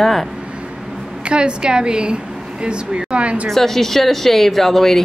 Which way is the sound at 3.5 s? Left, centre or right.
Centre.